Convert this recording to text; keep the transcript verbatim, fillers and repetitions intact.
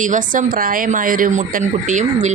ദിവസം പ്രായമായൊരു മുട്ടൻകുട്ടിയും.